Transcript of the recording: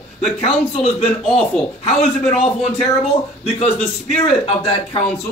The council has been awful. How has it been awful and terrible? Because the spirit of that council